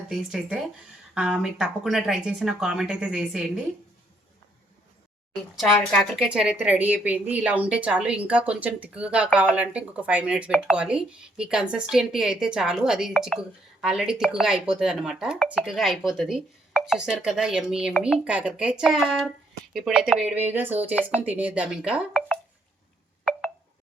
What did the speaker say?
Taste అయితే. మీరు తప్పకుండా ట్రై చేసి నాకు కామెంట్ అయితే చేసేయండి. కాకరకాయ చారు అయితే రెడీ అయిపోయింది. ఇలా ఉంటే చాలు. ఇంకా కొంచెం తిక్కుగా కావాలంటే ఇంకొక 5 మినిట్స్ పెట్టుకోవాలి. ఈ కన్సిస్టెన్సీ అయితే చాలు. అది ఆల్రెడీ తిక్కుగా అయిపోతుంది అనమాట, చిక్కగా అయిపోతుంది. చూసారు కదా, ఎమ్మి ఎమ్మి కాకరకాయ చారు. ఇప్పుడైతే వేడివేడిగా సర్వ్ చేసుకొని తినేద్దాం ఇంకా.